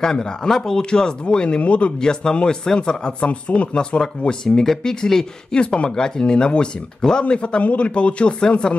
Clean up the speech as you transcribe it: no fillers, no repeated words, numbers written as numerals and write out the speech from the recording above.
Камера. Она получила сдвоенный модуль, где основной сенсор от Samsung на 48 мегапикселей и вспомогательный на 8. Главный фотомодуль получил сенсор.